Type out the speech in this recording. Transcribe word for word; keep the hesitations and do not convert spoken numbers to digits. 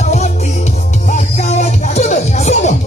Twende, songa.